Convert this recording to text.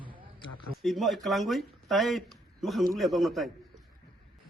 Imo kwlangwi tai mwkhang nukliya bongno tai.